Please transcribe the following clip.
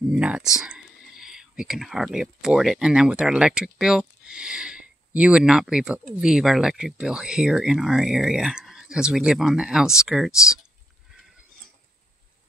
Nuts. We can hardly afford it. And then with our electric bill, you would not believe our electric bill here in our area because we live on the outskirts.